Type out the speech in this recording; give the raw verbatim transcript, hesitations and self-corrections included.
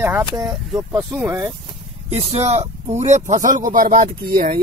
यहाँ पे जो पशु हैं इस पूरे फसल को बर्बाद किए हैं।